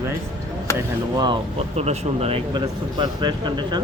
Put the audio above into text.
Device. দেখেন, wow, কতটা সুন্দর, একবারে super fresh condition.